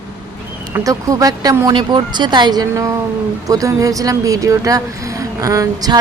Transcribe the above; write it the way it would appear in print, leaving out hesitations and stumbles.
তো খুব একটা মনে পড়ছে, তাই জন্য প্রথমে ভেবেছিলাম ভিডিওটা।